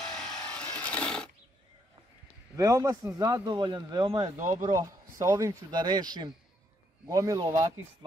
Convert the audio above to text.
Veoma sam zadovoljan, veoma je dobro. Sa ovim ću da rešim gomilu ovakvih stvari.